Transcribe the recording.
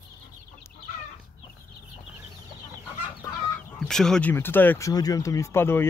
I przechodzimy. Tutaj jak przechodziłem, to mi wpadło.